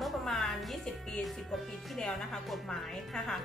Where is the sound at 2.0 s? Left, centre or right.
Centre.